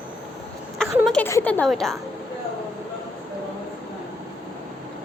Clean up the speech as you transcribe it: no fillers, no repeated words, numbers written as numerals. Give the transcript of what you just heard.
এখন আমাকে খাইতে দাও এটা।